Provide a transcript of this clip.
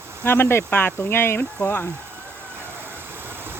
ว่ามันได้ปลาตัวใหญ่มันเกาะ